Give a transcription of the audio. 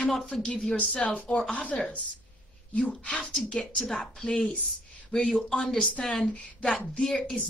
Cannot forgive yourself or others. You have to get to that place where you understand that there is